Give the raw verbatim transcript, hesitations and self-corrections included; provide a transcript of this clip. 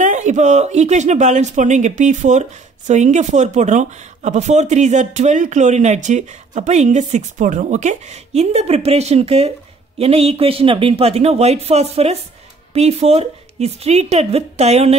இப்போ ஈக்குவேஷனை பேலன்ஸ் பண்ணோம். இங்கே B four, so இங்கே ஃபோர் போடுறோம். அப்போ four three are twelve chlorine ஆயிடுச்சு. அப்போ இங்கே சிக்ஸ் போடுறோம். ஓகே, இந்த ப்ரிப்பரேஷனுக்கு என்ன ஈக்குவேஷன் அப்படின்னு பார்த்தீங்கன்னா white phosphorus P four is treated with thionyl.